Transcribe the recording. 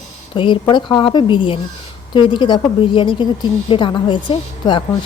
তো এরপরে খাওয়া হবে বিরিয়ানি। তো এদিকে দেখো বিরিয়ানি কিন্তু 3 প্লেট আনা হয়েছে। তো এখন।